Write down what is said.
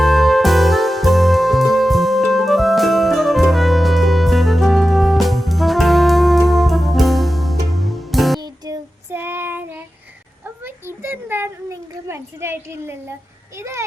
YouTube channel. അപ്പോൾ ഇതെന്താന്ന് നിങ്ങൾക്ക് മനസ്സിലായിട്ടില്ലല്ലോ. ഇത്.